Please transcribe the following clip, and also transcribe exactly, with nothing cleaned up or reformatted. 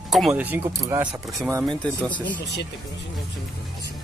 Como de cinco pulgadas aproximadamente, entonces. cinco punto siete, creo, cinco punto siete.